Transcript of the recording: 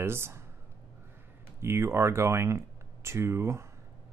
You are going to